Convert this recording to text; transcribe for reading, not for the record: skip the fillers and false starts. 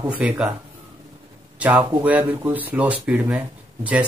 फेंका, चाकू गया बिल्कुल स्लो स्पीड में। जैसे।